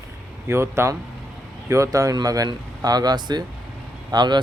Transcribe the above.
யோத்தாம், யோத்தாமின் மகன் ஆகாசு, ஆகாசின்.